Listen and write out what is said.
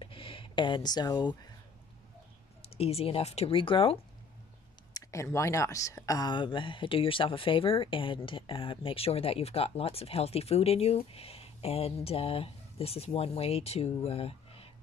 And so easy enough to regrow. And why not? Do yourself a favor and make sure that you've got lots of healthy food in you. And this is one way to